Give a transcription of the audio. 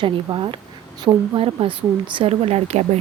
शनिवार. सोमवारपासून सर्व लाडक्या बहिणी.